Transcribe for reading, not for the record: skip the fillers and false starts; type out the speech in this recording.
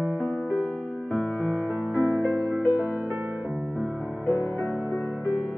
(no speech)